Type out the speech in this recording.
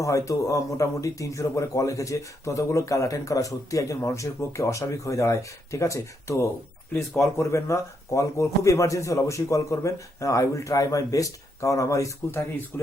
হয়তো মোটামুটি 300-র উপরে কল এসেছে। ততগুলো কল অ্যাটেন্ড করা সত্যি একজন মানুষের পক্ষে অস্বাভাবিক হয়ে দাঁড়ায়, ঠিক আছে? তো প্লিজ কল করবেন না। কল খুব এমার্জেন্সি হলে অবশ্যই কল করবেন। I will try my best, কারণ আমার স্কুল থাকে, স্কুলে।